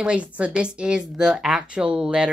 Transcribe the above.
Anyways, so this is the actual letter.